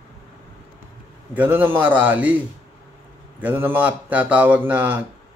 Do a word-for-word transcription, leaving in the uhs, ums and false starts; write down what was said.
Ganun ang mga rally. Ganun ang mga tinatawag na.